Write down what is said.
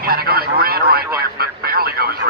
It goes red right there, but barely goes red.